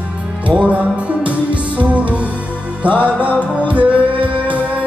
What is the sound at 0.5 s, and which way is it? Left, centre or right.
Music, right.